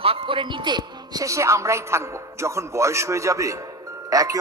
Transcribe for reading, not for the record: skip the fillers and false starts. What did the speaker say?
ভাগ করে নিতে শেষে আমরাই থাকবো। যখন বয়স হয়ে যাবে, একে।